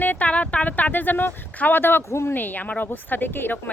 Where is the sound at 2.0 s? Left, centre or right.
Left.